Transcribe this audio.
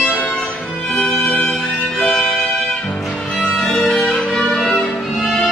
(no speech)